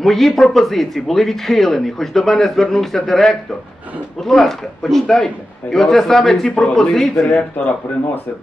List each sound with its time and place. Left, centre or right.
0.0 s speech: centre
7.6 s speech: left